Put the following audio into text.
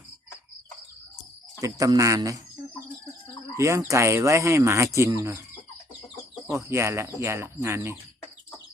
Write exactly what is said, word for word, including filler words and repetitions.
เป็นตำนานนะ เลี้ยงไก่ไว้ให้หมากิน โอ้แย่ละแย่ละงานนี้